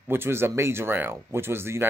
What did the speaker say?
Which was a major round, which was the United